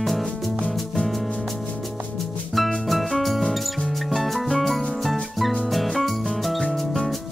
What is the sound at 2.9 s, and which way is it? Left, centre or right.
Music, centre.